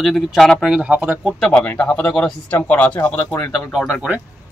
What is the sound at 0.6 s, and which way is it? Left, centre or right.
Speech, centre.